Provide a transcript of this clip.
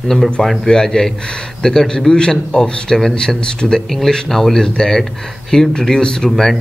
Number point पे आ जाए। The contribution of Stevenson to the English novel is that he introduced.